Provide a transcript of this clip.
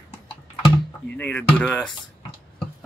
You need a good earth.